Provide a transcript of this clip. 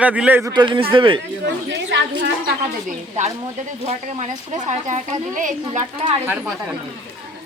দিলে এই দুটো জিনিস দেবে। জিনিস আর 2000 টাকা দেবে, তার মধ্যে 2000 টাকা মাইনাস করে 4500 টাকা দিলে এই কুলারটা আর এই সোফাটা দেবে।